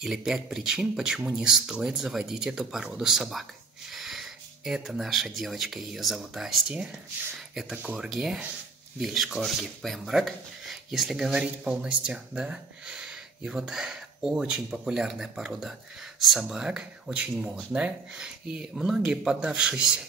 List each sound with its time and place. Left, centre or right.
0.0 s speech: centre
7.8 s speech: centre
8.1 s speech: centre
11.6 s speech: centre
16.6 s speech: centre